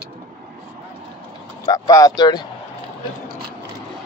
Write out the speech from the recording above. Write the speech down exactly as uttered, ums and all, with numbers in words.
About five thirty.